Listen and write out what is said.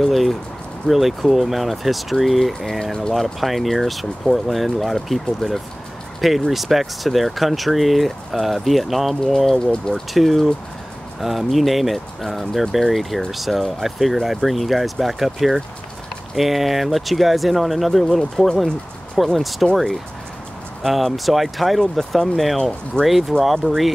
Really, really cool amount of history and a lot of pioneers from Portland, a lot of people that have paid respects to their country, Vietnam War, World War II, you name it, they're buried here. So I figured I'd bring you guys back up here and let you guys in on another little Portland story. So I titled the thumbnail, Grave Robbery.